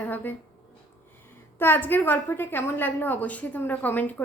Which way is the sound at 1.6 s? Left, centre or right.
Left.